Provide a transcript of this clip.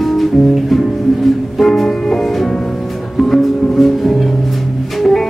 (no speech)